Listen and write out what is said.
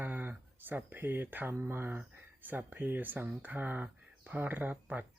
Sabbe dhammā, sabbe saṅghā, balappattā.